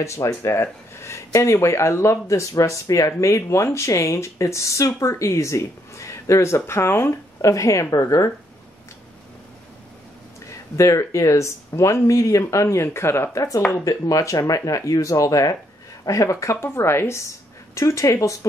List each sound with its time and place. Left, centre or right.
0.0 s speech: left
10.5 s speech: left
13.8 s speech: left
17.7 s speech: left